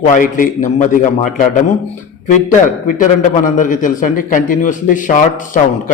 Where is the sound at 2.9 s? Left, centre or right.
Left.